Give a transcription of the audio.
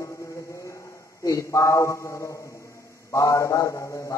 बार बार।